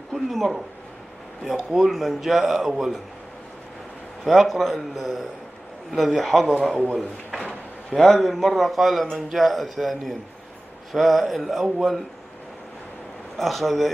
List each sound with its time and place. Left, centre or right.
0.1 s a man's voice: centre
4.2 s a man's voice: centre
7.2 s drawer open or close: centre
7.9 s a man's voice: centre
13.4 s a man's voice: centre